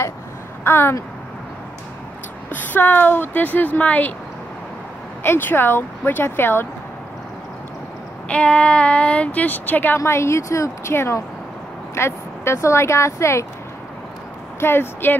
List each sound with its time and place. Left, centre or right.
0.7 s speech: left
2.5 s speech: left
5.2 s speech: left
8.3 s speech: centre
9.9 s speech: left
14.6 s speech: left